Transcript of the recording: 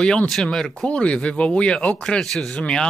Merkury wywołuje okres zmian.